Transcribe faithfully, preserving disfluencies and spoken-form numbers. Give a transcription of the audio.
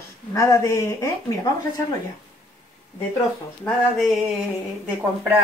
Nada de... ¿eh? Mira, vamos a echarlo ya. De trozos, nada de, de comprar.